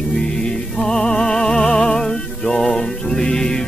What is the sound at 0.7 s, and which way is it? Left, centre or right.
Music, centre.